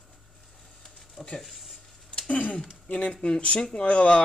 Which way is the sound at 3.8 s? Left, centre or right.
Left.